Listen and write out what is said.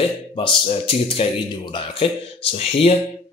Bas ticketkaaga ii dhib uu dhahay. Okay, so here.